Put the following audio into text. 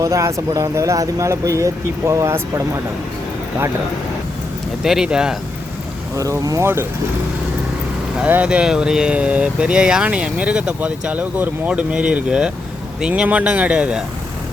தான் ஆசைப்படுவாங்க தவிர அது மேலே போய் ஏற்றி போக ஆசைப்பட மாட்டாங்க. காட்டுறேன், தெரியுதா? ஒரு மோடு, அதாவது ஒரு பெரிய யானையை மிருகத்தை புதைச்ச அளவுக்கு ஒரு மோடு மாரி இருக்குது. இது இங்கே மட்டும் கிடையாது.